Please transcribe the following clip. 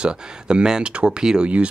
The manned torpedo used